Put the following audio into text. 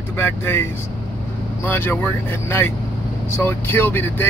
Back-to-back days. Mind you, I work at night, so it killed me the day.